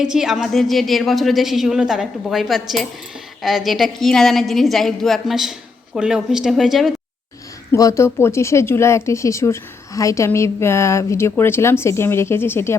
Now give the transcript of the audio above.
দেখছি আমাদের যে 1.5 বছরের যে শিশুগুলো তারা একটু ভয় পাচ্ছে যেটা কী না জানে জিনিস। যাই হোক, 2-1 মাস করলে অফিসটা হয়ে যাবে। গত 25শে জুলাই একটি শিশুর হাইট আমি ভিডিও করেছিলাম, সেটি আমি রেখেছি, সেটি।